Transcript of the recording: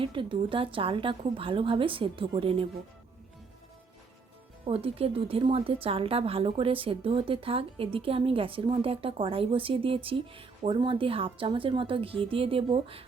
দুধ আর চালটা খুব ভালোভাবে সেদ্ধ করে নেব। ওদিকে দুধের মধ্যে চালটা ভালো করে সেদ্ধ হতে থাক, এদিকে আমি গ্যাসের মধ্যে একটা কড়াই বসিয়ে দিয়েছি। ওর মধ্যে হাফ চামচের মতো ঘি দিয়ে দেব।